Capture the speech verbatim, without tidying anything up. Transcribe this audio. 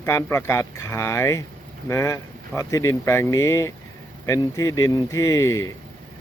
การประกาศขายนะฮะเพราะที่ดินแปลงนี้เป็นที่ดินที่